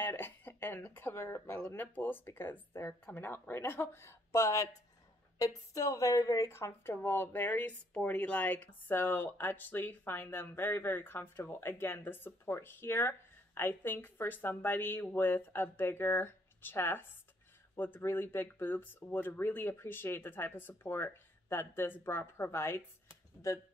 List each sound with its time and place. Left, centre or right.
0.0 s speech: left
5.7 s speech: left